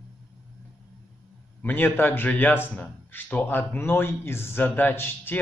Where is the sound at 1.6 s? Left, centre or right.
Left.